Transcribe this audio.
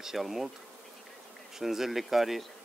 Cel mult și în zilele care.